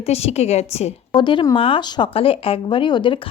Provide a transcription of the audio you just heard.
শিখে গেছে। ওদের মা সকালে একবারই ওদের।